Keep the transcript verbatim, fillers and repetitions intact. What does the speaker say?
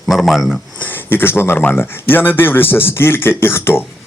Нормально. І пішло нормально. Я не дивлюся, скільки і хто.